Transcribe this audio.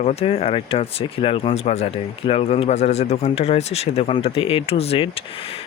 আর একটা হচ্ছে খিলালগঞ্জ বাজারে। খিলালগঞ্জ বাজারে যে দোকানটা রয়েছে সেই দোকানটাতে A to Z।